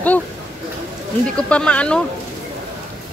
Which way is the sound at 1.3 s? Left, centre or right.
Centre.